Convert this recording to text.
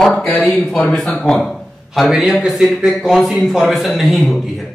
Not carry information on, herbarium के seat पे कौन सी इंफॉर्मेशन नहीं होती है?